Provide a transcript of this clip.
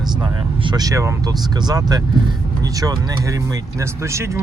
Не знаю, що ще вам тут сказати. Нічого не гримить, не стучить.